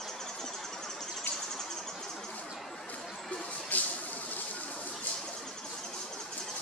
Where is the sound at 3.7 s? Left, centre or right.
Left.